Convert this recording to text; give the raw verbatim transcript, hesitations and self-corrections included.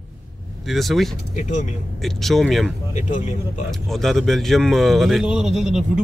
دې ته څه وایي؟ اټومیوم. اټومیم. اټومیوم پارک. او دا د بلجیم هغه دی.